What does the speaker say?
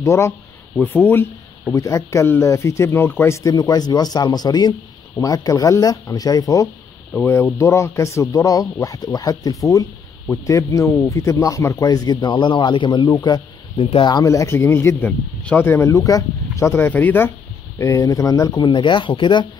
ذره وفول، وبيتاكل فيه تبن، هو كويس، تبن كويس بيوسع المصارين، ومأكل غله أنا شايف اهو، والذرة كسر الذرة اهو، وحت الفول والتبن، وفي تبن أحمر كويس جدا. الله ينور عليك يا ملوكه، ده انت عامل اكل جميل جدا، شاطر يا ملوكه، شاطرة يا فريدة. نتمنى لكم النجاح وكده.